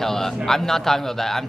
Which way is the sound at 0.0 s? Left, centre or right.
Centre.